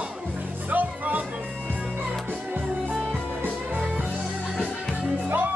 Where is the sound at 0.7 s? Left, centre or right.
Right.